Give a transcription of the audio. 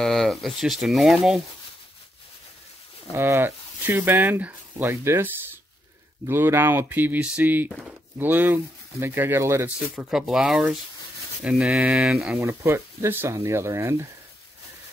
That's just a normal tube end like this. Glue it on with PVC glue. I think I got to let it sit for a couple hours. And then I'm going to put this on the other end.